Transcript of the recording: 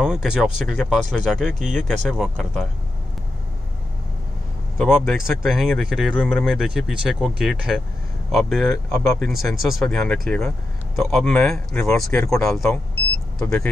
हूँ किसी ऑब्स्टिकल के पास ले जाके कि ये कैसे वर्क करता है। तो अब आप देख सकते हैं, ये देखिए rear view mirror में देखिए पीछे एक वो गेट है। अब आप इन सेंसर्स पर ध्यान रखिएगा। तो अब मैं रिवर्स गियर को डालता हूँ, तो देखिए।